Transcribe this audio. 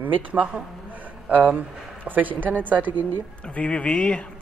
Mitmachen. Auf welche Internetseite gehen die?